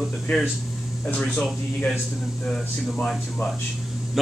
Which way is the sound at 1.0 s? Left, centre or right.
Centre.